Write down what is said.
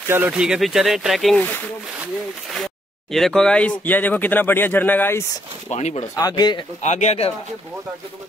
चलो ठीक है, फिर चले ट्रैकिंग। ये देखो गाइस, ये देखो कितना बढ़िया झरना गाइस। पानी बड़ा आगे आगे आगे। बहुत आगे।